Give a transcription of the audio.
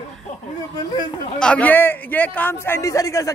अब ये काम सैंडी सर ही कर सकते।